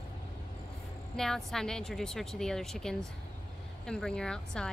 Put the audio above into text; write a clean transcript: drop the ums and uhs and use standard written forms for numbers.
Now it's time to introduce her to the other chickens and bring her outside.